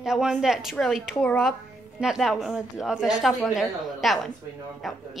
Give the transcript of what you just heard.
That one that's really tore up. Not that one with all the stuff on there. That one.